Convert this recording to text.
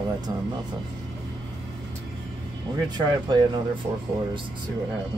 That time, nothing. We're going to try to play another 4 quarters, see what happens.